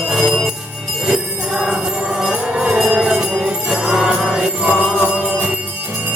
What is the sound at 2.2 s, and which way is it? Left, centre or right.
Music, centre.